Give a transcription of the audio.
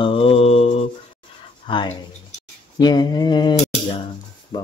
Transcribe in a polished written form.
Haic nyei nzangc.